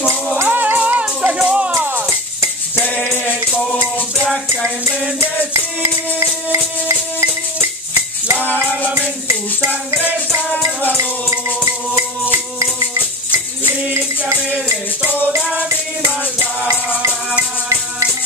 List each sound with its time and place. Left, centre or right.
0.5 s music: right
1.4 s music: centre
1.8 s music: right
5.5 s music: right
6.5 s music: right
8.3 s music: right
16.3 s music: right